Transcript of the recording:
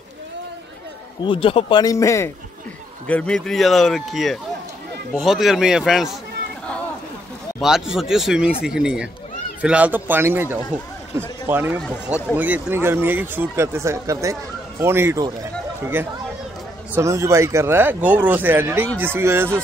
कूद जाओ पानी में, गर्मी इतनी ज़्यादा हो रखी है, बहुत गर्मी है फ्रेंड्स। बाद में सोचिए स्विमिंग सीखनी है, फिलहाल तो पानी में जाओ। पानी में बहुत, मुझे इतनी गर्मी है कि शूट करते करते फ़ोन हीट हो रहा है। ठीक है, सनुज भाई कर रहा है गोप्रो से एडिटिंग, जिसकी वजह से।